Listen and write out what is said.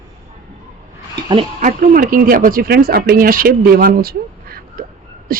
અને આટલું માર્કિંગ થયા પછી ફ્રેન્ડ્સ, આપણે અહીંયા શેપ દેવાનો છે. તો.